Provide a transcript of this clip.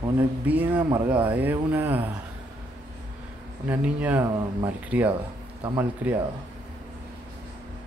Pone bien amargada, es una niña malcriada, está malcriada.